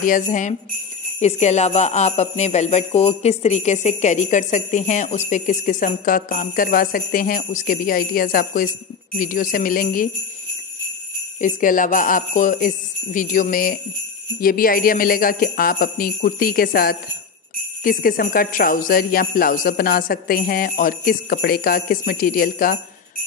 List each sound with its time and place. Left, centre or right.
0.0 s jingle bell: left
11.4 s jingle bell: left